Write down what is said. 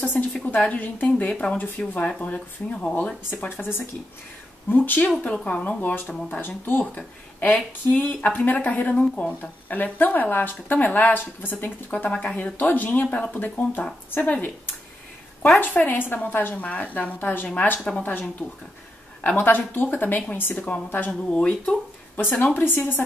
Tem dificuldade de entender para onde o fio vai, para onde é que o fio enrola, e você pode fazer isso aqui. Motivo pelo qual eu não gosto da montagem turca é que a primeira carreira não conta. Ela é tão elástica, tão elástica, que você tem que tricotar uma carreira todinha para ela poder contar. Você vai ver. Qual é a diferença da montagem mágica para a montagem turca? A montagem turca, também conhecida como a montagem do 8, você não precisa